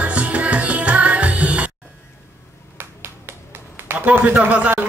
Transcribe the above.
Makofi tafadhali.